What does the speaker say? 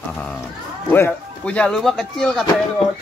Weh. Punya lu mah kecil katanya lu.